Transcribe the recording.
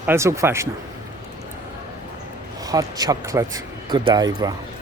Ale są kwaśne. Hot chocolate Godiva.